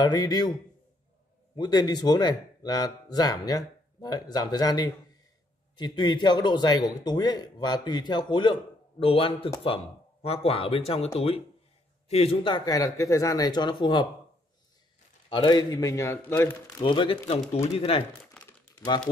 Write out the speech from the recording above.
Reduce, mũi tên đi xuống này là giảm nhá. Đấy, giảm thời gian đi. Thì tùy theo cái độ dày của cái túi ấy và tùy theo khối lượng đồ ăn, thực phẩm, hoa quả ở bên trong cái túi thì chúng ta cài đặt cái thời gian này cho nó phù hợp. Ở đây thì mình đây, đối với cái dòng túi như thế này và khối